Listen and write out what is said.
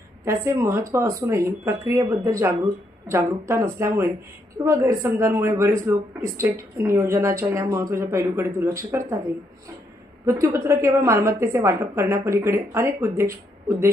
त्याचे महत्त्व असूनही प्रक्रियेबद्दल जागरूकता नसल्यामुळे किंवा गैरसमजांमुळे बरेच लोक इस्टेट नियोजनाच्या या महत्त्वाच्या पैलूकडे दुर्लक्ष करतातही. मृत्यूपत्र केवळ मालमत्तेचे वाटप करण्यापलीकडे अनेक उद्देश.